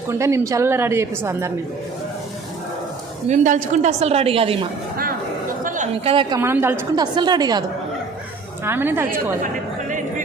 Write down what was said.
నిమిషాలలో రెడీ చేపిస్తుంది అందరినీ. మేము తలుచుకుంటే అస్సలు రెడీ కాదు ఈమె. కదక్క, మనం తలుచుకుంటే అస్సలు రెడీ కాదు, ఆమెనే తలుచుకోవాలి.